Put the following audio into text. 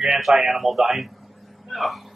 You're anti-animal dying? No.